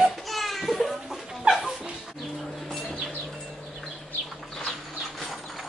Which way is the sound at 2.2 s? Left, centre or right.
Centre.